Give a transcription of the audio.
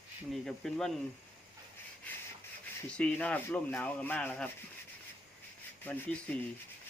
วันนี้ก็เป็นวัน ที่4นะครับลมหนาวก็มาแล้วครับ วันที่4